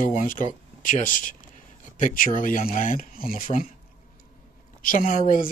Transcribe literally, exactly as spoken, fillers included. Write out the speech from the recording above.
One's got just a picture of a young lad on the front. Somehow or other.